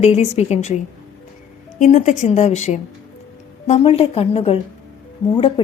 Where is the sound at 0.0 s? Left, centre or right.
Left.